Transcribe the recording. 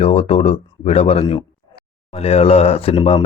ലോകത്തോട് വിട പറഞ്ഞു. മലയാള സിനിമാ.